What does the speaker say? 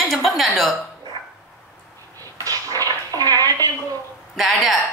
Jemput nggak, Dok? Nggak ada, Bu. Nggak ada.